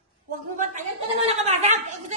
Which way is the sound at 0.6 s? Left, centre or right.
Right.